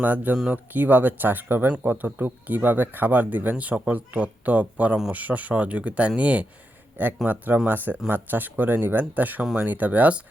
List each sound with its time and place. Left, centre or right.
0.0 s speech: right